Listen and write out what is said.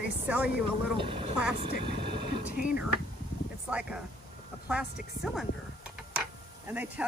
They sell you a little plastic container. It's like a plastic cylinder. And they tell